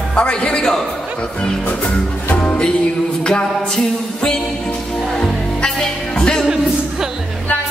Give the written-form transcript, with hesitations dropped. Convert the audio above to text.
All right, here we go. You've got to win and then lose.